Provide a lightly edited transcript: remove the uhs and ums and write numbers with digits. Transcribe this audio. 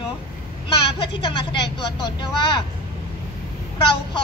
มาเพื่อที่จะมาแสดงตัวตนด้วยว่า เราพ